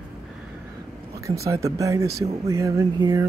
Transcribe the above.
Look inside the bag to see what we have in here.